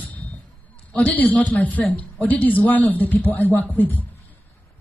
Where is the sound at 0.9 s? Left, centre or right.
Left.